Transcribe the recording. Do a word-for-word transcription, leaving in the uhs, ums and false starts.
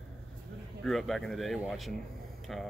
Grew up back in the day watching uh,